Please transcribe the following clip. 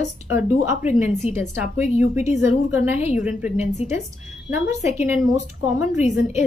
Do a pregnancy test. आपको एक UPT जरूर करना है, urine pregnancy test. Number second and most common reason is